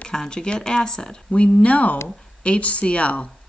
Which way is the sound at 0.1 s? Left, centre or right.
Centre.